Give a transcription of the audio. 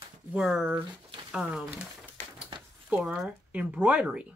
were for embroidery.